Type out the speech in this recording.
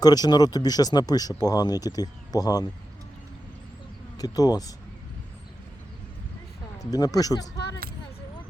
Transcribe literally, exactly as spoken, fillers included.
Коротше, народ тобі щас напише поганий, який ти поганий. Кітос. Тобі напишуть. В городі називуть.